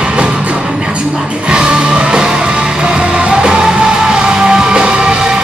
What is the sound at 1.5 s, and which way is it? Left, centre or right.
Music, right.